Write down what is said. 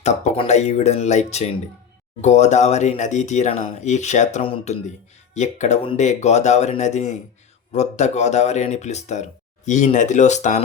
తప్పకుండా ఈ వీడియోని లైక్ చేయండి. గోదావరి నదీ తీరాన ఈ క్షేత్రం ఉంటుంది. ఇక్కడ ఉండే గోదావరి నదిని వృద్ధ గోదావరి అని పిలుస్తారు. ఈ నదిలో స్నానం.